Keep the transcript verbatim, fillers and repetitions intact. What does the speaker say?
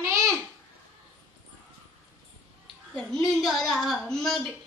නේ.